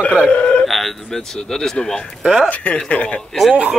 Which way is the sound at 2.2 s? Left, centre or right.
Centre.